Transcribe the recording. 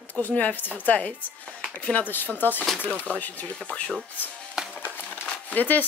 Het kost nu even te veel tijd. Maar ik vind dat dus fantastisch om te doen, vooral als je natuurlijk hebt geshopt. Dit is